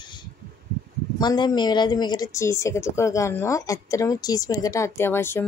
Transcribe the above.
මං දැන් මේ වෙලාවේදී මේකට චීස් එකතු කරගන්නවා. ඇත්තටම චීස් මේකට අත්‍යවශ්‍යම.